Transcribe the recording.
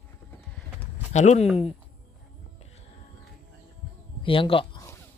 รุ่นอิหยังเกาะ